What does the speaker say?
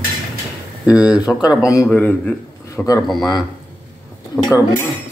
இது சொக்கரப்பம்னு பேர் இருக்குது. சொக்கரப்பமா? சொக்கரப்பமா?